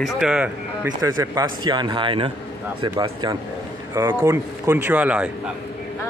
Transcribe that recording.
Mister Sebastian Hi นะ Sebastian คุณชื่ออะไร ครับ